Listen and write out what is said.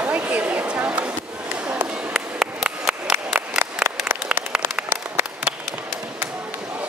Vai, Kaylee, ciao.